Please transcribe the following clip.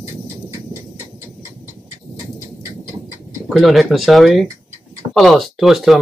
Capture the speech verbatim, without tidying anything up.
كلهم هيك بنساوي. خلاص التوست.